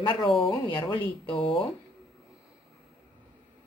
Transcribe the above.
Marrón, mi arbolito.